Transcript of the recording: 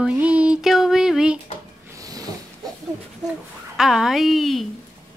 Bonito bebé. Ay.